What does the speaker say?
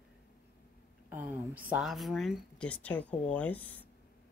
Sovereign, just turquoise.